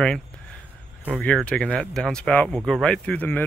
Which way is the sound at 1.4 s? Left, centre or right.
Centre.